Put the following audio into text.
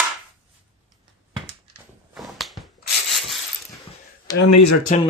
And these are 10